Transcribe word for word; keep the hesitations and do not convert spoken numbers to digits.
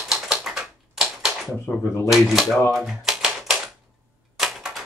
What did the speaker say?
Jumps over the lazy dog.